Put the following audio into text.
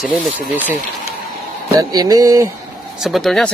Sini Mitsubishi. Dan ini sebetulnya.